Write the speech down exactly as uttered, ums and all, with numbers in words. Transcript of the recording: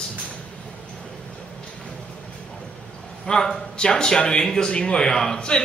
那讲起来的原因，就是因为啊，这。